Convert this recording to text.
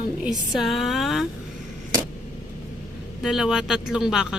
Isa, dalawa, tatlong baka.